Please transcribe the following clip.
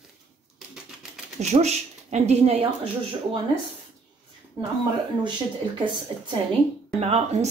جوج، عندي هنايا 2.5. نعمر نوجد الكاس الثاني مع نص.